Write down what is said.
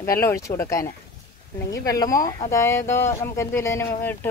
വെള്ളം ഒഴിച്ചു കൊടുക്കാൻ. അല്ലെങ്കിൽ വെള്ളമോ അതായത് നമുക്ക് എന്തെങ്കിലും അതിന് ഇട്ട്.